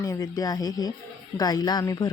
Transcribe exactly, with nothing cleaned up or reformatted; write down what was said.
नैवेद्य आहे हे गाईला आम्ही भरवतो.